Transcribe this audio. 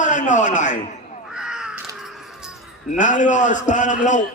ఉన్నాయి. నాలుగవ స్థానంలో.